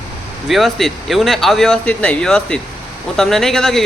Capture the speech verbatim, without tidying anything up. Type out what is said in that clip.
વ્યવસ્થિત, એવું નહીં અવ્યવસ્થિત નહીં, વ્યવસ્થિત. હું તમને નહીં કહેતો કે.